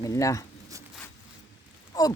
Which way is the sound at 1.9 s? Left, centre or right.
Centre.